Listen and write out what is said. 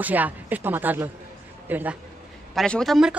O sea, es para matarlo. De verdad. Para eso vete a un mercado.